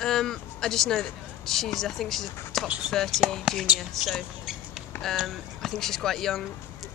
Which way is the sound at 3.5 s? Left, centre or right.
Centre.